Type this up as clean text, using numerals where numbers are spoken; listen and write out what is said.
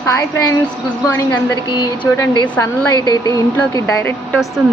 Hi friends, good morning అందరికీ. చూడండి, sunlight అయితే ఇంట్లోకి డైరెక్ట్ వస్తుంది.